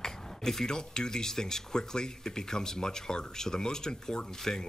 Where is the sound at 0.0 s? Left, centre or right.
Centre.